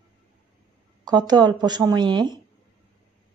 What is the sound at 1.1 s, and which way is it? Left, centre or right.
A woman's voice, centre.